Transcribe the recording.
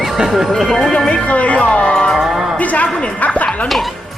เขายังไม่เคยหยอดที่เช้าคุณเห็นทักษะแล้วนี่